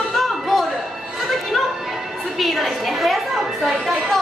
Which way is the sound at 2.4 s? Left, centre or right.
Centre.